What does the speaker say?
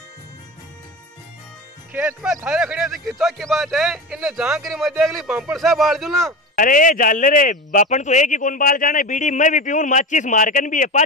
खेत में थारे खड़े से की चोखी बात है, इन्ने झांक री मैं देख ली, बापण सा बाळ दूंला। अरे झालर रे, बापण तो एक ही कोन बाळ जाणे, बीड़ी मैं भी पीऊं, माचिस म्हार कन भी है।